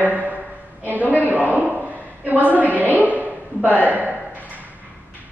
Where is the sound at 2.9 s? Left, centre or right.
Right.